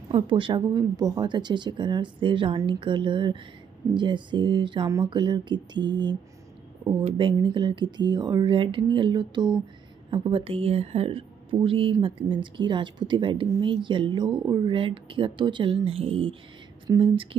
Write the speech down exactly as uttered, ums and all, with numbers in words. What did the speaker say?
और पोशाकों में बहुत अच्छे अच्छे कलर्स थे, रानी कलर जैसे रामा कलर की थी और बैंगनी कलर की थी और red and yellow तो आपको पता ही है, हर पूरी मतलब मीन्स की राजपूती वेडिंग में येलो और रेड का तो चलन है ही। मीन्स की।